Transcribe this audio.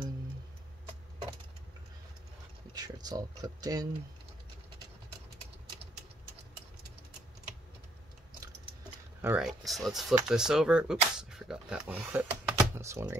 Make sure it's all clipped in. Alright, so let's flip this over. Oops, I forgot that one clip. I was wondering.